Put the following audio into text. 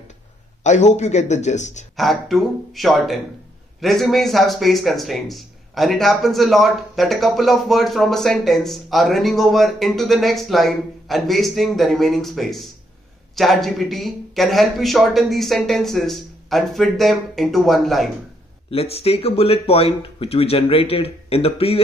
I hope you get the gist. Hack 2. Shorten. Resumes have space constraints, and it happens a lot that a couple of words from a sentence are running over into the next line and wasting the remaining space. ChatGPT can help you shorten these sentences and fit them into one line. Let's take a bullet point which we generated in the previous